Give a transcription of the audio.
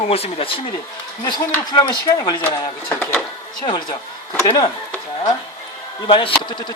공을 씁니다. 7mm. 근데 손으로 풀려면 시간이 걸리잖아요. 그쵸? 이렇게 시간이 걸리죠. 그때는 자, 이 만약.